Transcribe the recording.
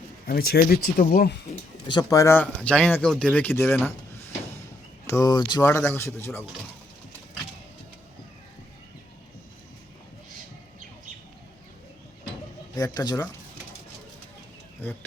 আমি ছেড়ে দিচ্ছি, তবুও এসব পায়রা জানি না কেউ দেবে কি দেবে না। তো জোড়াটা দেখো শুধু, জোড়াগুলো। এই একটা জোড়া, এই একটা।